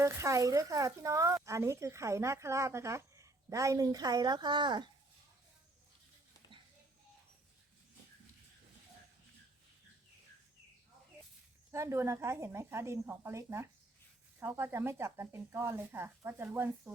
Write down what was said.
ไข่ด้วยค่ะ พี่น้อง อันนี้คือไข่นาคราชนะคะ ได้หนึ่งไข่แล้วค่ะ เพื่อนดูนะคะ เห็นไหมคะ ดินของป้าเล็กนะ เขาก็จะไม่จับกันเป็นก้อนเลยค่ะ ก็จะร่วนซุย